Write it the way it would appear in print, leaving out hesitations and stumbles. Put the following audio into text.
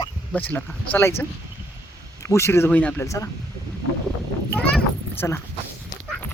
बसला का? चलायचं, उशीरच होईन आपल्याला. चला चला.